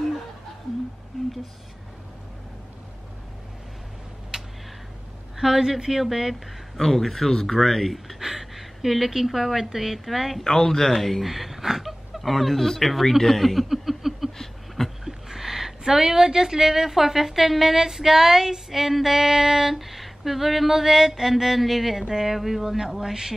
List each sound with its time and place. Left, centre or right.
4.3 s a sound: right
5.4 s speech: centre
6.8 s speech: centre
8.2 s speech: centre
10.4 s speech: centre